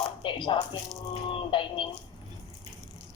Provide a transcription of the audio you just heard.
Konti sa aking dining.